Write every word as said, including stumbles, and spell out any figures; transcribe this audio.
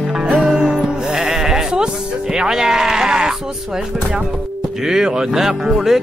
Euh, en sauce? Et renard. Renard en sauce, ouais, je veux bien. Du renard pour les